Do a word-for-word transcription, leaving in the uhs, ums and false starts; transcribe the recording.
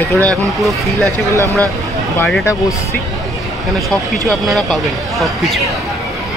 ভেতরে এখন পুরো ফিল আছে বলে আমরা বাইরেটা বসছি। এখানে সব কিছু আপনারা পাবেন, সব কিছু।